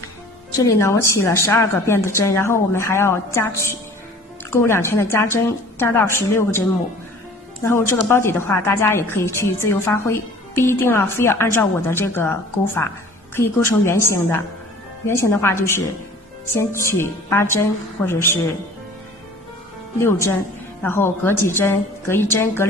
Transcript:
这里呢，我起了12个辫子针，然后我们还要加取钩2圈的加针，加到16个针目。然后这个包底的话，大家也可以去自由发挥，不一定啊非要按照我的这个钩法，可以钩成圆形的。圆形的话就是先取8针或者是6针，然后隔几针，隔一针，隔。